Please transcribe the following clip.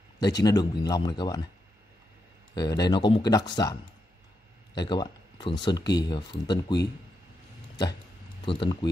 Đây chính là đường Bình Long này các bạn này. Ở đây nó có một cái đặc sản. Đây các bạn, phường Sơn Kỳ và phường Tân Quý. Đây, phường Tân Quý.